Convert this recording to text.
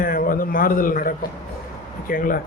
வந்து மாறுதல் நடக்கும். ஓகேங்களா?